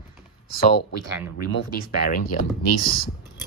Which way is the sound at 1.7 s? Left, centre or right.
Left.